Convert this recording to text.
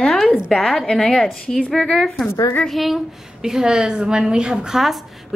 And that was bad, and I got a cheeseburger from Burger King because when we have class,